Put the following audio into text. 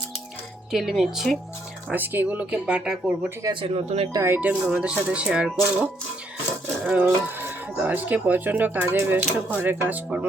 টেলে নিচ্ছি। আজকে এগুলোকে বাটা করব, ঠিক আছে? নতুন একটা আইটেম তোমাদের সাথে শেয়ার করব। তো আজকে প্রচণ্ড কাজে ব্যস্ত, ঘরের কাজকর্ম।